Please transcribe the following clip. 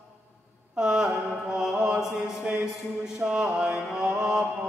and cause his face to shine upon